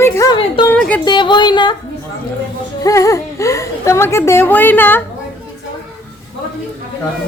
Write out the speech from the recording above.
খাবে, তোমাকে দেবই না, তোমাকে দেবই না।